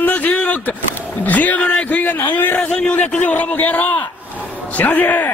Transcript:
な自由もない国が何を偉そうに言うやってんだ、おらボケ野郎。しなし。